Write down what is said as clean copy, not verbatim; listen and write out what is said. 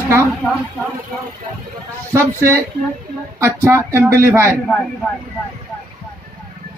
का सबसे अच्छा एम्पलीफायर।